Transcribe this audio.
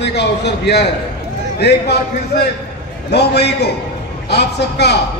का अवसर दिया है। एक बार फिर से 9 मई को आप सबका।